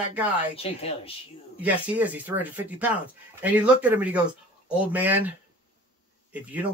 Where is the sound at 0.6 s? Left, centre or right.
Centre.